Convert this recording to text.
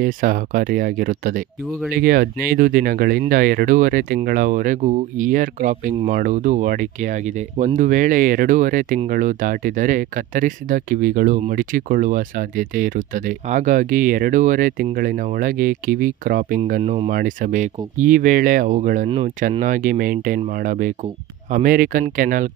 ಸಹಕಾರಿಯಾಗಿರುತ್ತದೆ. ಇವುಗಳಿಗೆ 15 ದಿನಗಳಿಂದ 2.5 ತಿಂಗಳವರೆಗೂ year cropping ಮಾಡುವುದು ವಾಡಿಕೆಯಾಗಿದೆ. ಒಂದು ವೇಳೆ 2.5 ತಿಂಗಳು ದಾಟಿದರೆ ಕತ್ತರಿಸಿದ ಕಿವಿಗಳು ಮಡಿಚಿಕೊಳ್ಳುವ ಸಾಧ್ಯತೆ ಇರುತ್ತದೆ. ಹಾಗಾಗಿ 2.5 ತಿಂಗಳಿನ ಒಳಗೆ ಕಿವಿ ಕ್ರಾಪಿಂಗ್ ಅನ್ನು ಮಾಡಿಸಬೇಕು. ಈ ವೇಳೆ ಅವುಗಳನ್ನು ಚೆನ್ನಾಗಿ ಮೇಂಟೈನ್ ಮಾಡಬೇಕು. American kennel.